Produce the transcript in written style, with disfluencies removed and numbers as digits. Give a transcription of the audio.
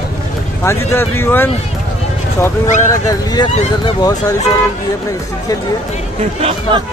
हाँ जी, तो everyone shopping वगैरह कर ली है। खिजर ने बहुत सारी शॉपिंग की है अपने घर के लिए।